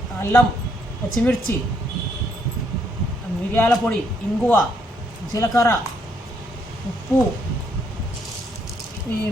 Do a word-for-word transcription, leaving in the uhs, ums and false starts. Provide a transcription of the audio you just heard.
అల్లం, పచ్చిమిర్చి, మిరియాల పొడి, ఇంగువ, జీలకర్ర, ఉప్పు. ఈ.